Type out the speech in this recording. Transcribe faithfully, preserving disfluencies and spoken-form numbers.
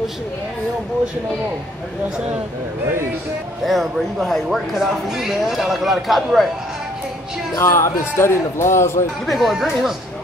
Bullshit, man. You don't bullshit no more. You know what I'm saying? Damn, bro, you gonna have your work cut out for you, man. Sound like a lot of copyright. Nah, I've been studying the vlogs lately. You been going green, huh?